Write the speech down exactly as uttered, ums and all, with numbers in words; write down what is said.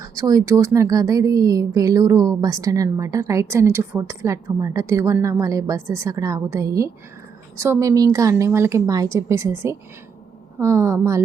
So ఇది చూస్తున్నారు కదా, ఇది వేలూరు బస్ స్టాండ్ అనమాట. రైట్ సైడ్ నుంచి ఫోర్త్ ప్లాట్ఫామ్ అంట. తిరువన్నామలై బస్సెస్ అక్కడ ఆగుతాయి. సో మేము ఇంకా అన్నయ్య వాళ్ళకి బాయ్ చెప్పేసేసి మా.